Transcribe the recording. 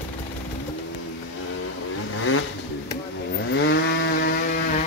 (no speech)